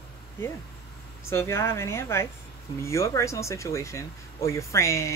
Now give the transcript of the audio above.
Yeah. So if y'all have any advice from your personal situation or your friend.